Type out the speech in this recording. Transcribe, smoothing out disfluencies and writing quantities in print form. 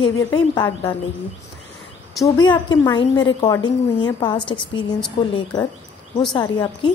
Behaviour पे impact डालेगी। जो भी आपके माइंड में रिकॉर्डिंग हुई है पास्ट एक्सपीरियंस को लेकर, वो सारी आपकी।